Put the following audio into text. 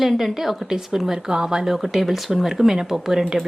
ఏంటంటే 1 tea spoon వరకు ఆవాలు, 1 టేబుల్ స్పూన్ వరకు మినపప్పు, 2 టేబుల్